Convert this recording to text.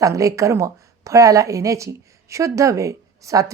चांगले कर्म फळाला येण्याची शुद्ध वेळ. सात्विक.